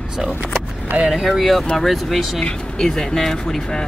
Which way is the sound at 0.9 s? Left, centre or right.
Right.